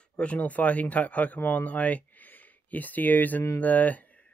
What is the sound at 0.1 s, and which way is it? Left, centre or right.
Speech, centre.